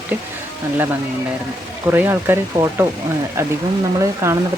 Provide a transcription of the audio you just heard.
നല്ല ഭംഗിയുണ്ടായിരുന്നു. കുറേ ആൾക്കാർ ഫോട്ടോ, അധികം നമ്മൾ കാണുന്നത്.